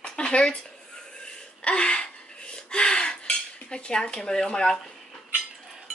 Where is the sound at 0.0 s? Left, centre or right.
Centre.